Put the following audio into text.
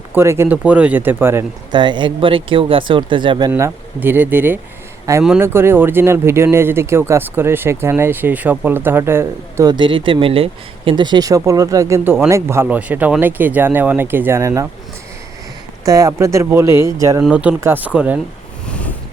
করে কিন্তু পড়েও যেতে পারেন। তাই একবারে কেউ গাছে উঠতে যাবেন না, ধীরে ধীরে। আমি মনে করি অরিজিনাল ভিডিও নিয়ে যদি কেউ কাজ করে সেখানে সেই সফলতা হয়তো তো দেরিতে মেলে, কিন্তু সেই সফলতা কিন্তু অনেক ভালো, সেটা অনেকেই জানে, অনেকেই জানে না। তাই আপনাদের বলি, যারা নতুন কাজ করেন।